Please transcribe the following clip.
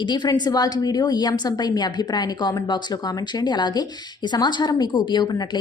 ఇది ఫ్రెండ్స్ ఇవాల్టి వీడియో. ఈ అంశంపై మీ అభిప్రాయాన్ని కామెంట్ బాక్స్లో కామెంట్ చేయండి. అలాగే ఈ సమాచారం మీకు ఉపయోగపడినట్లయితే.